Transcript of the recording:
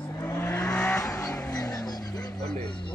Olè.